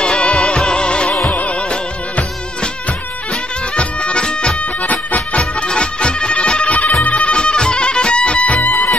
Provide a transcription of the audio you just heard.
(no speech)